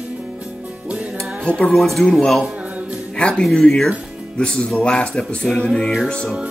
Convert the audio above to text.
Hope everyone's doing well. Happy New Year. This is the last episode of the new year, so